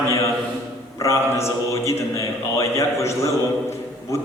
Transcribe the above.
Прагне заволодіти нею, але як важливо бути.